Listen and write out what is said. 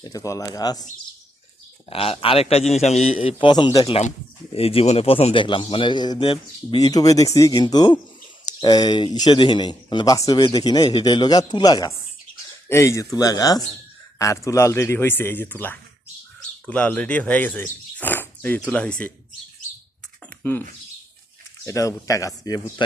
এটা কলা গাছ। আর আরেকটা জিনিস আমি এই প্রথম দেখলাম, এই জীবনে প্রথম দেখলাম, মানে ইউটিউবে দেখছি কিন্তু ইসে দেখি নাই, মানে বাস্তবে দেখি নাই, সেটাই লোক তুলা গাছ। এই যে তুলা গাছ, আর তুলা অলরেডি হয়েছে, এই যে তুলা, তুলা অলরেডি হয়ে গেছে, এই যে তুলা হয়েছে। এটা ভুট্টা গাছ, এই ভুট্টা।